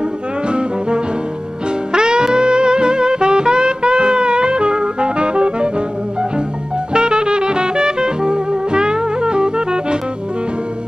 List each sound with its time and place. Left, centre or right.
0.5 s music: right
6.9 s music: right